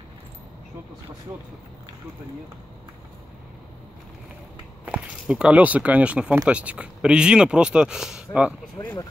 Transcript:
Что-то спасется, что-то нет. Ну, колеса, конечно, фантастика. Резина просто... Посмотри на.